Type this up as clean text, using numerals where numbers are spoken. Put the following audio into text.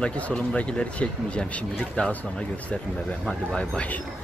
Solumdakileri çekmeyeceğim şimdilik, daha sonra gösteririm bebeğim. Hadi bay bay.